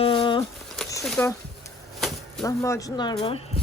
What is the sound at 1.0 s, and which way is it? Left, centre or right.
Speech, centre.